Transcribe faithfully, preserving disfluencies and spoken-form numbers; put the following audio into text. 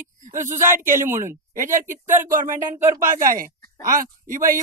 Suicide केली म्हणून. हेजेर कितें तर गोवोरमेंटान करपा जाय. आं, ही बाय.